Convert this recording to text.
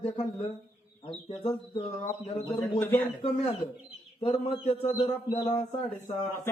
खाल्लं आणि त्याचं आपल्याला जर वजन कमी आलं. वजन कमी आलं तर मग त्याचा दर आपल्याला 6.5.